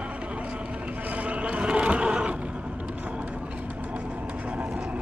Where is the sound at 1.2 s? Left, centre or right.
Right.